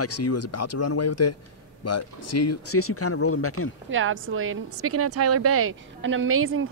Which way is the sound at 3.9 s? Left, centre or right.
Right.